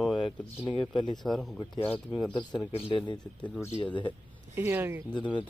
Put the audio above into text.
एक दिन के पहले सारा गठिया आदमी का दर्शन कर लेने से दिन बढ़िया जाए। जद मैं।